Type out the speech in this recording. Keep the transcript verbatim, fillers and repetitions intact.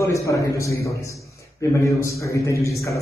Para aquellos seguidores. Bienvenidos a Criterios y Escalas.